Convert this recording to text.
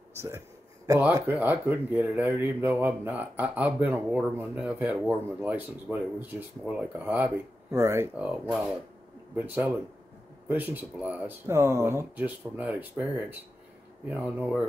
So. Well, I couldn't get it out, even though I'm not. I've been a waterman. I've had a waterman license, but it was just more like a hobby. Right. While I've been selling fishing supplies. Uh-huh. But just from that experience, you know, I know.